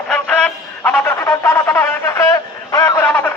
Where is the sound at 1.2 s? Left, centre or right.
Left.